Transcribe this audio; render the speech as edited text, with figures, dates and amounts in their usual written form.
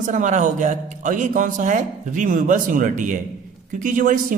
Answer हमारा हो गया। और ये कौन सा है, रिमूवेबल सिंगुलरिटी है, क्योंकि जो हमारी।